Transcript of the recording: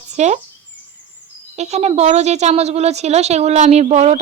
এখানে বড় যে চামচগুলো ছিল সেগুলো আমি বড়।